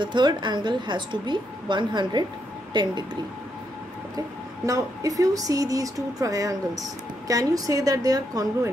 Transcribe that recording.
The third angle has to be 110 degree. Okay. Now if you see these two triangles, can you say that they are congruent?